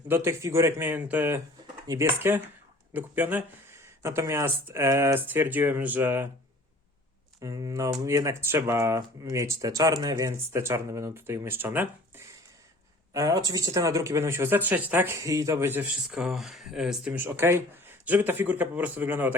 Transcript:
Do tych figurek miałem te niebieskie dokupione, natomiast stwierdziłem, że no jednak trzeba mieć te czarne, więc te czarne będą tutaj umieszczone. Oczywiście te nadruki będą się zetrzeć, tak? I to będzie wszystko z tym już ok. Żeby ta figurka po prostu wyglądała tak.